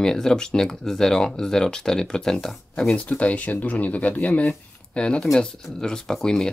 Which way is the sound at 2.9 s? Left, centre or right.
Left.